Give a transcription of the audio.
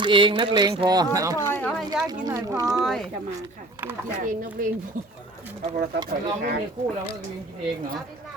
เองนักเลงพอเอา พลอยเอาให้ย่ากินหน่อยพลอย จะมาค่ะ กินเองนักเลง เราไม่มีคู่เราก็กินเองเนาะ